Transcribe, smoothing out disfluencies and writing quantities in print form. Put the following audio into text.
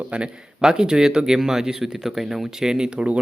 અને બાકી જોઈએ તો ગેમમાં હજી સુધી તો કંઈ નવું છે નહીં, થોડું.